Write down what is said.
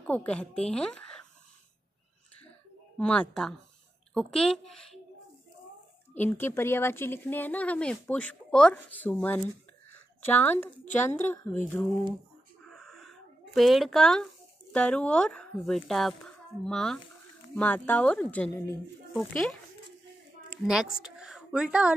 को कहते हैं माता। ओके, इनके पर्यायवाची लिखने हैं ना हमें, पुष्प और सुमन, चांद चंद्र विधु, पेड़ का तरु और विटप, माँ माता और जननी। ओके, नेक्स्ट, उल्टा।